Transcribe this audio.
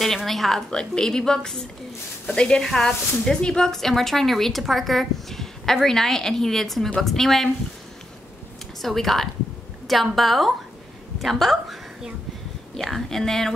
They didn't really have like baby books, but they did have some Disney books, and we're trying to read to Parker every night, and he needed some new books anyway. So we got Dumbo. Dumbo? Yeah. Yeah, and then